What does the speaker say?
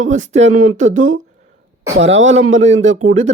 ವ್ಯವಸ್ಥೆ ಅನ್ನುವಂಥದ್ದು ಪರಾವಲಂಬನೆಯಿಂದ ಕೂಡಿದರೆ.